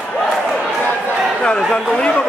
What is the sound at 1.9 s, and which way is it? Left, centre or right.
Speech, centre.